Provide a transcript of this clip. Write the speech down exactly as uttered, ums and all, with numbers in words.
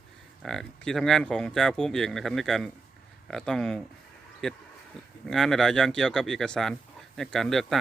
อ่าที่ทำงานของเจ้าภูมิเองนะครับในการ อ่าต้อง เฮ็ด งานหลายๆอย่างเกี่ยวกับเอกสารในการเลือกตั้ง